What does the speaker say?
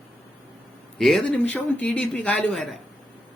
ഏത് നിമിഷവും TDP കാലുവാരാം.